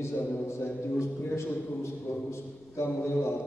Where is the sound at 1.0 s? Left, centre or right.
Left.